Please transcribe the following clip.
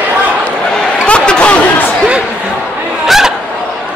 Fuck the police!